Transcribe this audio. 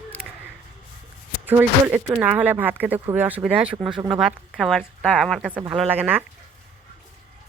ঝোল ঝোল একটু না হলে ভাত খেতে খুবই অসুবিধা হয়, শুকনো শুকনো ভাত খাবারটা আমার কাছে ভালো লাগে না।